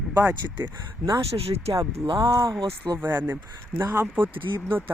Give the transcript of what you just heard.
Бачити наше життя благословенним, нам потрібно.